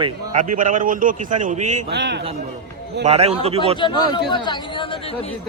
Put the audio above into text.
भाई, अभी बराबर बोल दो, किसान है वो भी. किसान बोलो. भाड़ा है उनको भी बहुत.